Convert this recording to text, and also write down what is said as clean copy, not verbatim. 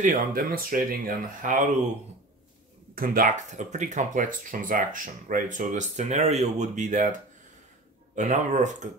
Video, I'm demonstrating on how to conduct a pretty complex transaction, right? So the scenario would be that a number of